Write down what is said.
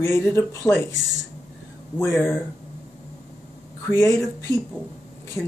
Created a place where creative people can